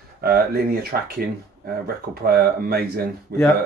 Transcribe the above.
Linear tracking, record player, amazing. With